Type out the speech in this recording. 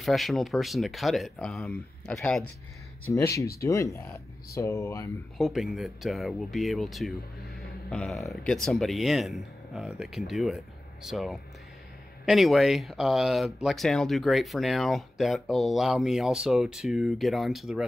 Professional person to cut it. I've had some issues doing that, so I'm hoping that we'll be able to get somebody in that can do it. So anyway, Lexan will do great for now. That'll allow me also to get on to the rest.